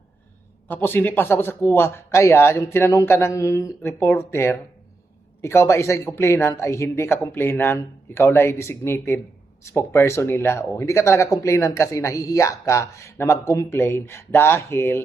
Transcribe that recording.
Tapos hindi pa sa COA. Kaya yung tinanong ka ng reporter, ikaw ba isang complainant? Ay hindi ka complainant. Ikaw lang designated spokesperson nila. O hindi ka talaga complainant kasi nahihiya ka na mag-complain dahil